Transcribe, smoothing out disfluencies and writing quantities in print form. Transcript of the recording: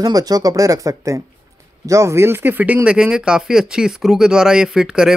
इसमें बच्चों के कपड़े रख सकते हैं। जो आप व्हील्स की फिटिंग देखेंगे काफ़ी अच्छी स्क्रू के द्वारा ये फिट करे।